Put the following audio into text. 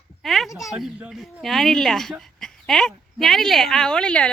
ഞാനില്ല. ഞാനില്ലേ? ആ, ഓളില്ല.